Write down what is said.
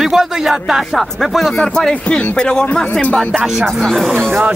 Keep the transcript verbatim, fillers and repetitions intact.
Igual doy la talla, me puedo zarpar en Gil, pero vos más en batalla. No,